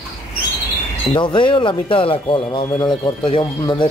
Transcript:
Dos dedos, la mitad de la cola, más o menos le corto yo donde.